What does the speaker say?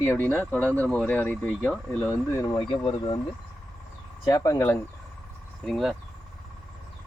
அப்படின்னா தொடர்ந்து நம்ம ஒரே வெரைட்டி வைக்கும். இதில் வந்து நம்ம வைக்க போகிறது வந்து சேப்பங்கிழங்கு, சரிங்களா?